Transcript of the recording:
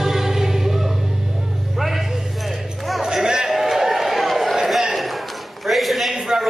Praise his name. Amen. Amen. Praise your name forever.